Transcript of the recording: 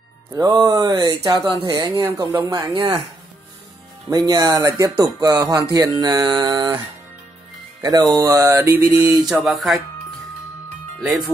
Rồi, chào toàn thể anh em cộng đồng mạng nha. Mình lại tiếp tục hoàn thiện cái đầu DVD cho bác khách lên.